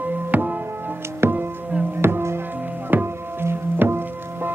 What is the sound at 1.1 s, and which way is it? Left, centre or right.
Music, right.